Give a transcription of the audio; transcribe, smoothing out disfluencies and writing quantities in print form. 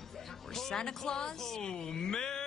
Or Santa Claus. Oh,